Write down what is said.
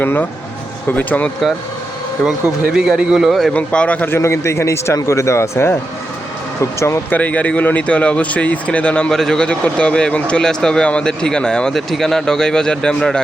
জন্য খুবই চমৎকার এবং খুব হেভি গাড়িগুলো এবং পাও রাখার জন্য কিন্তু এখানে স্ট্যান্ড করে দেওয়া আছে। হ্যাঁ, খুব চমৎকার এই গাড়িগুলো নিতে হলে অবশ্যই স্ক্রিনে দেওয়া নাম্বারে যোগাযোগ করতে হবে এবং চলে আসতে হবে আমাদের ঠিকানায়। আমাদের ঠিকানা ডগাই বাজার, ডেমরা, ঢাকা।